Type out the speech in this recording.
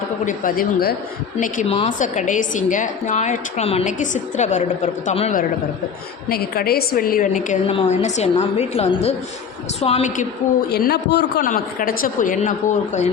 இருக்கக்கூடிய பதிவுங்க. இன்றைக்கி மாத கடைசிங்க, ஞாயிற்றுக்கிழமை அன்னைக்கு சித்திரை வருடப்பிறப்பு, தமிழ் வருடப்பிறப்பு. இன்றைக்கி கடைசி வெள்ளி அன்னைக்கு நம்ம என்ன செய்யணும்னா, வீட்டில் வந்து சுவாமிக்கு பூ என்ன பூ இருக்கோ, நமக்கு கிடைச்ச பூ என்ன பூ இருக்கோ.